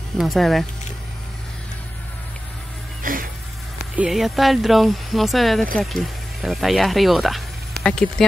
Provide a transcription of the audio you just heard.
No se ve. Y ahí está el dron. No se ve desde aquí, pero está allá arribota. Aquí.